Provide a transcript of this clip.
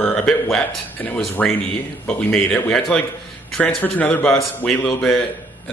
A bit wet and it was rainy, but we made it. We had to like transfer to another bus, wait a little bit, and